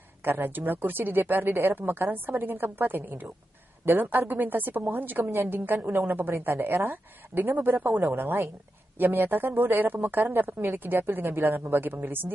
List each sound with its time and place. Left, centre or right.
0.2 s speech: right
5.2 s a woman's voice: right
8.0 s a woman's voice: right
8.9 s speech: right